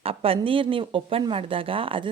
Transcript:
ಆ ಪನ್ನೀರ್ ನೀವು ಓಪನ್ ಮಾಡಿದಾಗ ಅದು.